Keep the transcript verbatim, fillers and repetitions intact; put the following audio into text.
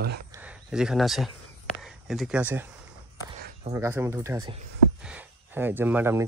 এই যেখানে আছে, এদিকে আছে, আমরা গাছের মধ্যে উঠে আছি। হ্যাঁ, এই যে ম্যাডাম।